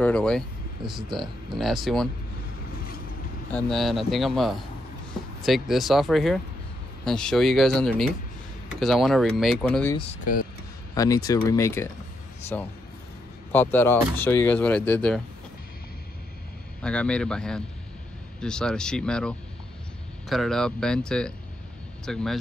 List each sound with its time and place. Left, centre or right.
0.0 s speech: centre
3.5 s speech: centre
9.9 s speech: left
11.0 s speech: centre
16.8 s speech: centre